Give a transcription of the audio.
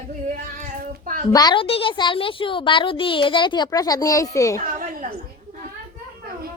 বারো দিকে সালমেশু বারো দি ওই জায়গা থেকে প্রসাদ নিয়ে আইছে।